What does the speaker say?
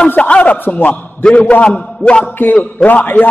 Bahasa Arab semua. Dewan, wakil, rakyat.